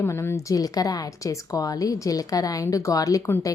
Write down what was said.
మనం జీలకర్ర యాడ్ చేసుకోవాలి. జీలకర్ర అండ్ గార్లిక్ ఉంటాయి.